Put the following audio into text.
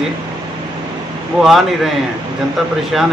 वो आ नहीं रहे हैं, जनता परेशान।